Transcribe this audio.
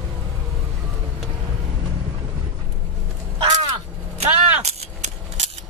Ah! Ah!